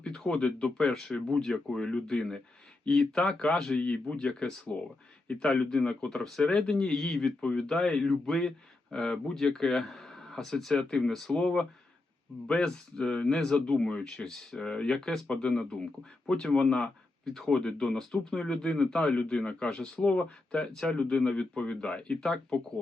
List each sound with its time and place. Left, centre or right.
0.0 s speech: centre